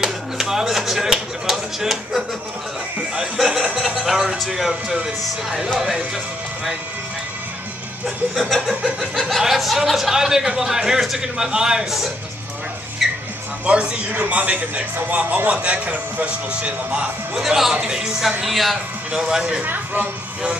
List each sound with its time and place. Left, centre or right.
0.0 s a sound: centre
3.3 s music: centre
5.0 s a man's voice: centre
8.4 s a man's voice: centre
13.0 s a sound: centre
13.7 s a man's voice: centre
14.3 s a man's voice: right
17.4 s speech: centre
18.4 s a man's voice: centre
19.1 s speech: centre
19.6 s speech: right